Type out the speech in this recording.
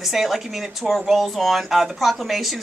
The Say It Like You Mean It tour rolls on. The proclamation.